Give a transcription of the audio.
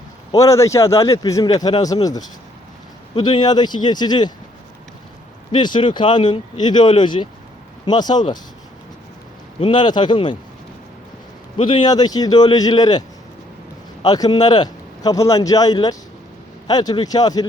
Oradaki adalet bizim referansımızdır. Bu dünyadaki geçici bir sürü kanun, ideoloji, masal var. Bunlara takılmayın. Bu dünyadaki ideolojilere, akımlara kapılan cahiller her türlü kafirliği